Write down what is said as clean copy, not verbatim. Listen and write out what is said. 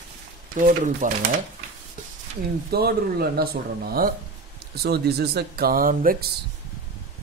Third rule பாருங்கள். Third ரூலில் என்ன சொல்கிறேன்னா, so this is a convex.